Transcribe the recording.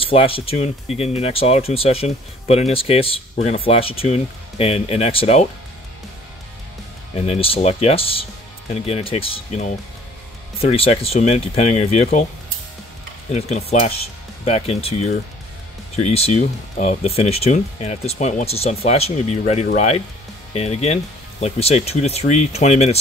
Flash the tune, begin your next AutoTune session. But in this case, we're going to flash the tune and exit out. And then just select yes. And again, it takes, 30 seconds to a minute, depending on your vehicle. And it's going to flash back into your ECU, the finished tune. And at this point, once it's done flashing, you'll be ready to ride. And again, like we say, 2 to 3 20-minute